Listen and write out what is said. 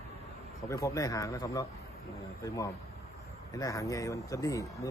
เขาไปพบในหางนะครับเนาะ ไปมอบ ให้นายหางใหญ่วันจนนี่มือ